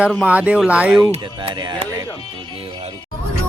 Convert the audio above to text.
Mahadev live. જતા રહ્યા, જય પિતૃદેવ. હારું.